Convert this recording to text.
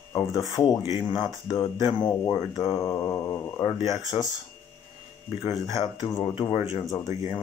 Of the full game, not the demo or the early access, because it had two versions of the game.